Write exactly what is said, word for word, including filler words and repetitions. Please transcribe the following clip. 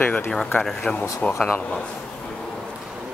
这个地方盖的是真不错，看到了吗？